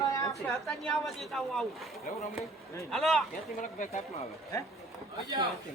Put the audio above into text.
હતા નહીં આવવા દેતા હું આવું. હાલો. 80 મલકભાઈ કાપમાં આવે. હે?